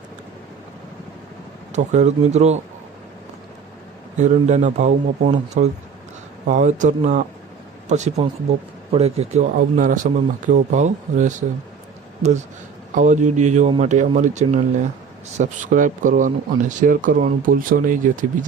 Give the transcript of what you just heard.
તો ખેડૂત મિત્રો, એરંડાના ભાવમાં પણ થોડીક વાવેતરના પછી પણ ખબર પડે કે કેવો આવનારા સમયમાં કેવો ભાવ રહેશે. બસ, આવા જ વિડીયો જોવા માટે અમારી ચેનલને સબસ્ક્રાઈબ કરવાનું અને શેર કરવાનું ભૂલશો નહીં, જેથી બીજા.